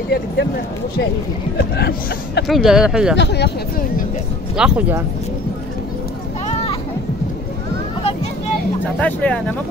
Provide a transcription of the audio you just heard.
قدام المشاهدين. حلوة حلوة. لا خذها. تعطاش لي أنا ما.